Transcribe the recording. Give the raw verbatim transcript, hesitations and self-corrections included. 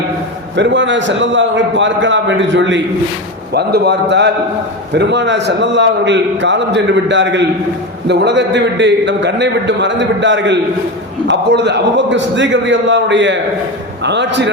பெருமானார் ஸல்லல்லாஹு அவர்களை பார்க்கலாம் என்று சொல்லி வந்து பார்த்தால் பெருமானார் ஸல்லல்லாஹு அவர்கள் காலம் சென்று விட்டார்கள். இந்த உலகத்தை விட்டு நம் கண்ணை விட்டு மறைந்து விட்டார்கள். அப்பொழுது அபூபக்கர் சித்திக் ரலியல்லாஹுடைய ஆட்சி.